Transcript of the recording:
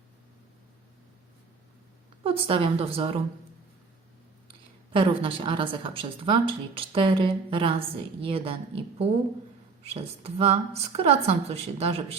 Podstawiam do wzoru. P równa się A razy H przez 2, czyli 4 razy 1,5 przez 2. Skracam co się da, żeby się